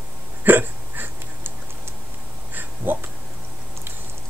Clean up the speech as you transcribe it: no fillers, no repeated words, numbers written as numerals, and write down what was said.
Wop.